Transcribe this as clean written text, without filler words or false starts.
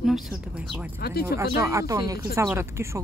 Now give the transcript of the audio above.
Ну все, давай, хватит. А ты что, А то у них заворот кишок.